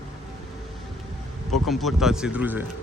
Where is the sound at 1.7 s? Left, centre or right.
Centre.